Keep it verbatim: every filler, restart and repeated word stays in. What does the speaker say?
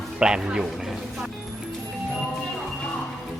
แปลนอยู่นะฮะ